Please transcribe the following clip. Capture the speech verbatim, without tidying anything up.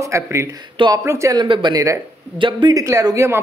अप्रैल। तो आप लोग चैनल पे बने रहे, जब भी डिक्लेयर होगी हम।